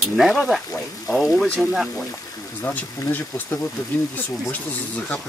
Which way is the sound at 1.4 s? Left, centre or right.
Centre.